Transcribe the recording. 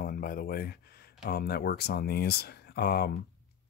By the way, that works on these.